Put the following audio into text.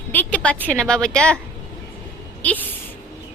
দেখতে পাচ্ছে না বাবাটা, ইস।